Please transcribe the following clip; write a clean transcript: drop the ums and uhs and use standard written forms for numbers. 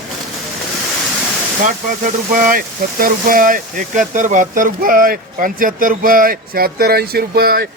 60, 65 रुपये, 70 रुपये, 71, 72 रुपये, 75 रुपये, 76, 80 रुपये.